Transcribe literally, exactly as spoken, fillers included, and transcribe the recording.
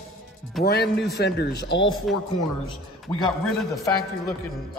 Brand new fenders, all four corners. We got rid of the factory looking.